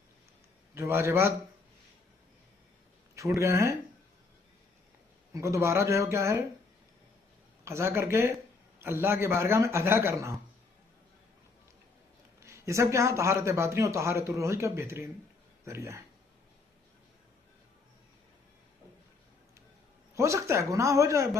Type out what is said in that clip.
जो वाजिबात छूट गए हैं उनको दोबारा जो है वो क्या है, क़ज़ा करके अल्लाह के बारगाह में अदा करना, ये सब क्या है, तहारत बातिनी और तहारत रूही का बेहतरीन ज़रिया है। हो सकता है गुनाह हो जाए।